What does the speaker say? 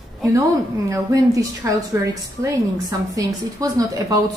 You know, when these childs were explaining some things, it was not about